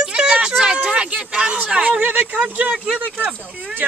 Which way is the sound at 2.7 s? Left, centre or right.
Centre.